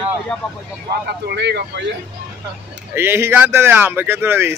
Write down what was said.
Mata tu liga, pues. Y el gigante de hambre, ¿qué tú le dices?